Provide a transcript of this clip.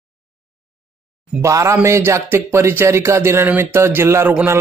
12 मे जागतिक परिचारिका दिनानिमित्त जिल्हा रुग्णालय.